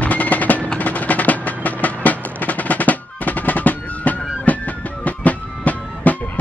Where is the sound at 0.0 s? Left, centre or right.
Left.